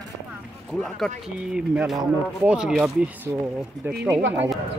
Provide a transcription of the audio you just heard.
Golaghat की मेला में पहुंच गया अभी, सो देखता हूँ।